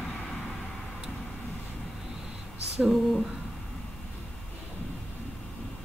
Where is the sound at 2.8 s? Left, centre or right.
Centre.